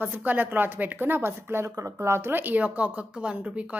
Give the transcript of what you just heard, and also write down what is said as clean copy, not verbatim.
పసుపు colour cloth పెట్టుకుని ఆ పసుపు కలర్ క్లాత్లో ఈ యొక్క ఒక్కొక్క 1 రూపీ.